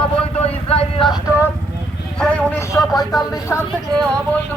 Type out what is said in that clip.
অবৈধ ইসরায়েলি রাষ্ট্র সেই 1945 সাল থেকে অবৈধ।